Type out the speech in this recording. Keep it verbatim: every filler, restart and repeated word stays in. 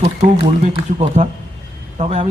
করতেও বলবে কিছু কথা, তবে আমি।